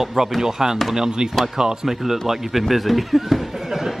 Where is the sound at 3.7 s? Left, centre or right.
Centre.